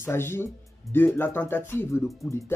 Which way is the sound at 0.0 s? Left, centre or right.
Left.